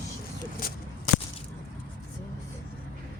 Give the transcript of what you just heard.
Ще сюди. Це ось.